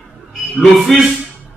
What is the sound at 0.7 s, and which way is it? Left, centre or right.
Speech, centre.